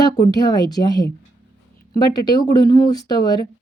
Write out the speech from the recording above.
झाकून ठेवायची आहे. बटाटे उकडून होऊस्तवर.